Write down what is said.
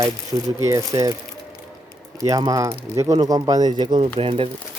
Suzuki SF, Yamaha, যে কোনো কোম্পানির যে কোনো ব্র্যান্ডের।